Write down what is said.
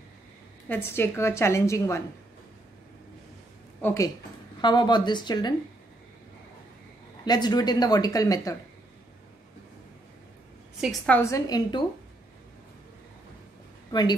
Let's take a challenging one. Okay, how about this, children? Let's do it in the vertical method. 6,000 into 25.